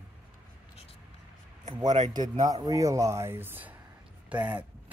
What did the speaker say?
And what I did not realize that